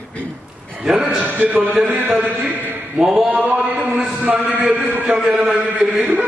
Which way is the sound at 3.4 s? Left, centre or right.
Right.